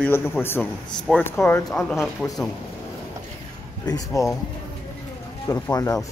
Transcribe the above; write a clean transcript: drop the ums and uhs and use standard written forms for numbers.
You're looking for some sports cards, on the hunt for some baseball. Gonna find out.